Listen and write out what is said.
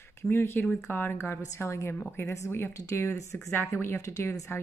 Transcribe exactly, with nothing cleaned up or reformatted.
communicating with God, and God was telling him, okay, this is what you have to do. This is exactly what you have to do. This is how